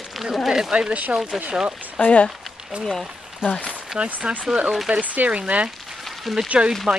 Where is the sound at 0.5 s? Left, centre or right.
Centre.